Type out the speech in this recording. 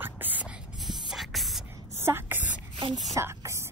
Sucks, sucks, sucks, and sucks.